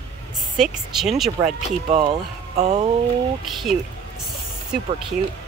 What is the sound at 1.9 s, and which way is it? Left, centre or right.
Speech, centre.